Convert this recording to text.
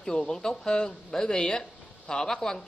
Chùa vẫn tốt hơn, bởi vì á thọ bát quan.